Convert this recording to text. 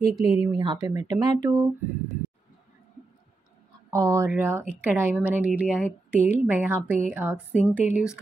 एक ले रही हूँ यहाँ पे मैं टमाटो और एक कढ़ाई में मैंने ले लिया है तेल। मैं यहाँ पे सींग तेल यूज़।